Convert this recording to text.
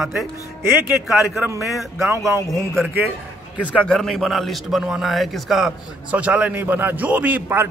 एक एक कार्यक्रम में गांव-गांव घूम करके किसका घर नहीं बना लिस्ट बनवाना है, किसका शौचालय नहीं बना, जो भी।